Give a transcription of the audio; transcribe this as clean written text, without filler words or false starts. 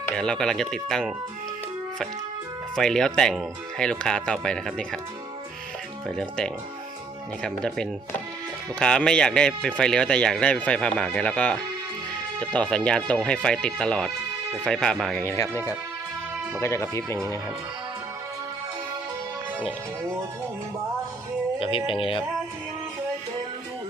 เดี๋ยวเรากำลังจะติดตั้ง ไฟเลี้ยวแต่งให้ลูกค้าต่อไปนะครับนี่ครับ ไฟเลี้ยวแต่ง นี่ครับมันจะเป็น ลูกค้าไม่อยากได้เป็นไฟเลี้ยวแต่อยากได้เป็นไฟผ่าหมากเนี่ยเราก็ จะต่อสัญญาณตรงให้ไฟติดตลอดเป็นไฟผ่าหมากอย่างนี้นะครับนี่ครับ มันก็จะกระพริบอย่างนี้นะครับ นี่ กระพริบอย่างนี้นะครับ